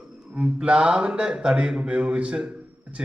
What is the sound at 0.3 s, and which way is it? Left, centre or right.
Speech, right.